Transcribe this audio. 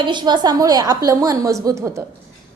विश्वासामुळे आपलं मन मजबूत होतं.